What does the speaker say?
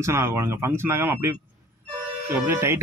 ஆகணுங்க. ஃபங்க்ஷன் ஆகாமல் அப்படியே அப்படியே டைட்.